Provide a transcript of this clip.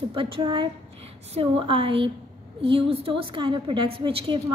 Super dry. So I use those kind of products which give